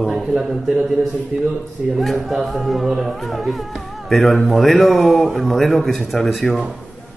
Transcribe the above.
Es que la cantera tiene sentido si alimenta a tres jugadores al primer equipo. Pero el modelo que se estableció.